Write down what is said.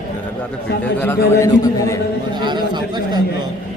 आता फिल्टर करायचं म्हणजे डोकं फिरेल. सावकाश टाकलो.